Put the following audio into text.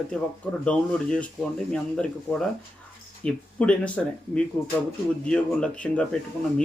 ప్రతి ఒక్కరు డౌన్లోడ్ చేసుకోండి. మీ అందరికీ కూడా ఎప్పుడైనా సరే మీకు ప్రభుత్వ ఉద్యోగం లక్ష్యంగా పెట్టుకున్న.